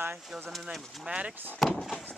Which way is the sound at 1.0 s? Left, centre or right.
Right.